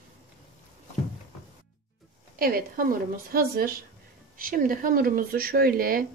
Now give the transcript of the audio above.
Evet, hamurumuz hazır. Şimdi hamurumuzu şöyle